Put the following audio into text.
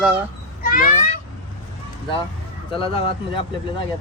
जावा जावा जा, चला जावा आतमध्ये आपल्या आपल्या जाग्यात.